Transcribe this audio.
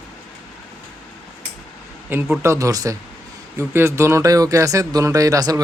ইনপুটটাও ধরছে। ইউপিএস দোনোটাই ওকে আছে, দোনোটাই রাসেল।